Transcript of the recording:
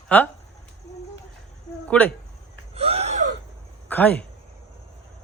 हा, कुठे काय?